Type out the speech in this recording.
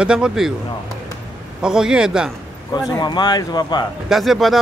¿No están contigo? No. ¿O con quién están? Con su mamá y su papá. ¿Están separados?